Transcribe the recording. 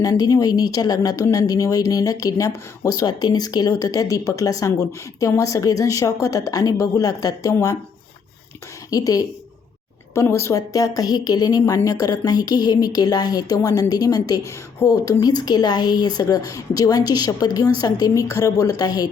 नंदिनी वहिनीच्या लग्नातून नंदिनी वहिनीला किडनॅप वसुआत्यानेच केलं होतं त्या दीपकला सांगून. तेव्हा सगळेजण शॉक होतात आणि बघू लागतात. तेव्हा इथे पण वसुआत्या काही केल्याने मान्य करत नाही की हे मी केलं आहे. तेव्हा नंदिनी म्हणते, हो तुम्हीच केलं आहे हे सगळं, जीवांची शपथ घेऊन सांगते, मी खरं बोलत आहे.